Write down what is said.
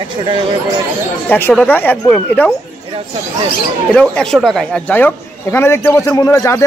100 টাকা করে পড়ে। 100 টাকা এক বয়ম। এটাও 100 টাকায়। আর যাই হোক, এখানে দেখতে পাচ্ছেন বন্ধুরা, যাদের